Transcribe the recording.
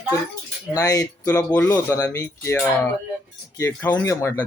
नाही, तुला बोललो होतो ना मी की खाऊन घे म्हटलं.